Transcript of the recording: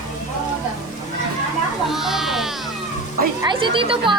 Ay, si Tito po.